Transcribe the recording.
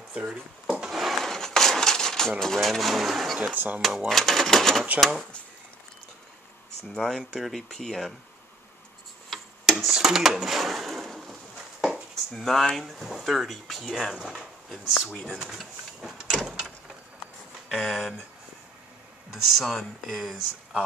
30. I'm gonna randomly get some of my watch out. It's 9:30 p.m. in Sweden. It's 9:30 p.m. in Sweden. And the sun is